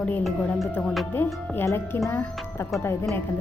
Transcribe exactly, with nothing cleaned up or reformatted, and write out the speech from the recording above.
ನೋಡಿ, ಇಲ್ಲಿ ಗೋಡಂಬಿ ತೊಗೊಂಡಿದ್ದೆ, ಏಲಕ್ಕಿನ ತಗೋತಾ ಇದ್ದೀನಿ, ಯಾಕಂದರೆ.